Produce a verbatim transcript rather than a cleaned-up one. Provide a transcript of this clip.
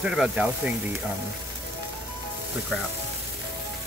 About dousing the um the crap.